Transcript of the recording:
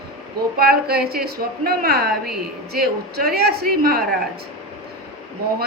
ગોપાલ કહે છે, સ્વપ્નમાં આવી જે ઉચ્ચર્યા શ્રી મહારાજ. મોહન.